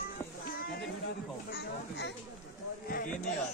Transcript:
कहते वीडियो दिखाओ। ये नहीं यार।